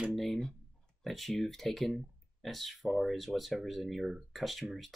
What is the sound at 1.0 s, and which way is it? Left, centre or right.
Speech, centre.